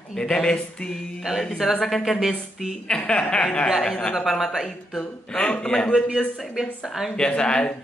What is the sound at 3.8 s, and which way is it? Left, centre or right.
Speech, centre.